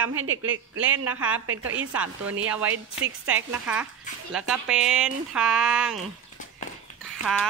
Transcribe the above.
ให้เด็กเล็กเล่นนะคะ เป็นเก้าอี้3ตัวนี้เอาไว้ซิกแซกนะคะ แล้วก็เป็นทาง ขา